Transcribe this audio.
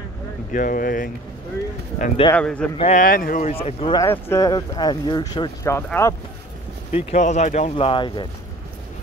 Going. And there is a man who is aggressive and you should shut up because I don't like it.